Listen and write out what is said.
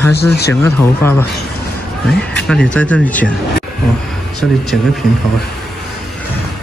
还是剪个头发吧。哎，那你在这里剪，哦，这里剪个平头。